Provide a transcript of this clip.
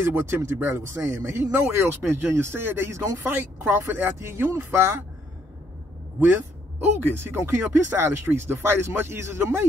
What Timothy Bradley was saying, man. He know Errol Spence Jr. said that he's gonna fight Crawford after he unify with Ugás. He's gonna clean up his side of the streets. The fight is much easier to make.